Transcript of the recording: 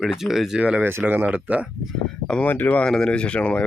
വിളിച്ച് ചോദിച്ച് വില പേശലൊക്കെ നടത്തുക. അപ്പോൾ മറ്റൊരു വാഹനത്തിന്റെ വിശേഷങ്ങളുമായി.